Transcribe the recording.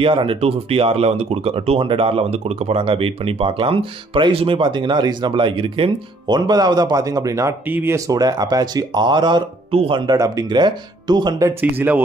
R and 250 ஆரில் வந்து கொடுக்க, 200 ஆரில் வந்து கொடுக்க போகிறாங்க. வெயிட் பண்ணி பார்க்கலாம். ப்ரைஸுமே பார்த்தீங்கன்னா ரீசனபிளாக இருக்குது. ஒன்பதாவதாக பார்த்தீங்க அப்படின்னா டிவிஎஸோட அப்பாச்சி RR 200 அப்படிங்கிற 200 சிசியில்.